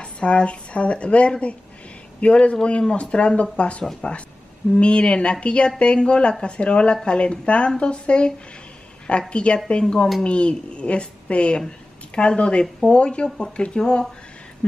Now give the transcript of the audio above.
Salsa verde. Yo les voy mostrando paso a paso. Miren, aquí ya tengo la cacerola calentándose. Aquí ya tengo mi caldo de pollo, porque yo